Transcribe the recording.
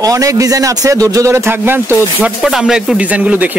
অনেক ডিজাইন আছে, ধৈর্য ধরে থাকবেন। তো ঝটপট আমরা একটু ডিজাইনগুলো দেখে।